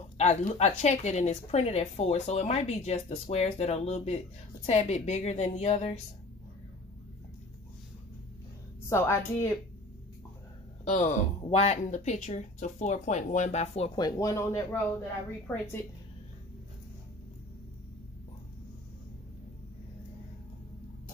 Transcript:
I checked it and it's printed at 4, so it might be just the squares that are a tad bit bigger than the others. So I did widen the picture to 4.1 by 4.1 on that roll that I reprinted.